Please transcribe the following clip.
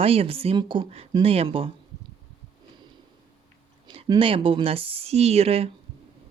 Взимку небо? Небо в нас сіре.